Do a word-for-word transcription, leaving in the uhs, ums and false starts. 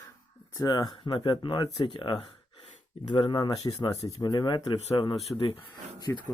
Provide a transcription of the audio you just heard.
Ця на п'ятнадцять, а дверна на шістнадцять міліметрів. Все воно сюди чітко.